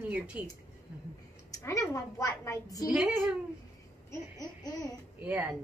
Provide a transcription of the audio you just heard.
Your teeth. I don't want to wipe my teeth. Yeah.